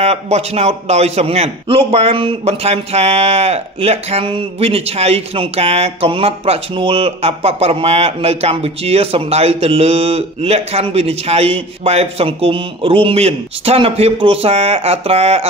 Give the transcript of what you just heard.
របោះឆ្នោតដោយសម្ងាត់។ លោកបានបន្ថែមថា លក្ខខណ្ឌវិនិច្ឆ័យក្នុងការកំណត់ប្រាក់ឈ្នួលអប្បបរមានៅកម្ពុជាសំដៅទៅលើលក្ខខណ្ឌវិនិច្ឆ័យបែបសង្គមរួមមាន ស្ថានភាពគ្រួសារ អត្រាអ